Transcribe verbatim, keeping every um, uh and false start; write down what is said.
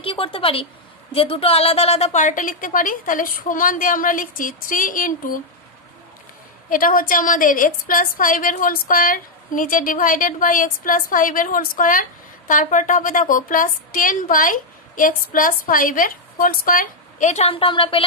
কি করতে পারি যে দুটো আলাদা আলাদা পার্টে লিখতে পারি। তাহলে সমান দিয়ে আমরা লিখছি থ্রি ইন্টু, এটা হচ্ছে আমাদের এক্স প্লাস ফাইভের হোল স্কোয়ার, নিচে divided by x plus ফাইভের হোল স্কোয়ার, তারপরটা হবে দেখো plus ten by x plus ফাইভের হোল স্কোয়ার। এই টার্মটা আমরা পেলাম।